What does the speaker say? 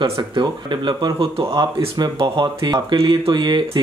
कर सकते हो। डेवलपर हो तो आप इसमें बहुत ही, आपके लिए तो ये।